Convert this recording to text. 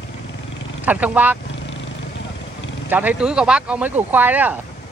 Thật không bác? Cháu thấy túi của bác có mấy củ khoai đấy ạ.